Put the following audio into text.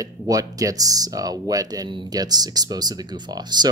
What gets wet and gets exposed to the Goof Off.